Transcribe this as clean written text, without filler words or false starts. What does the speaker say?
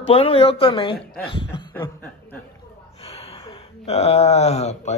Pano eu também. Ah, rapaz.